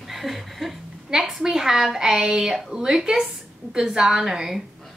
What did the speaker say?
Next we have a Lucas Gozzano.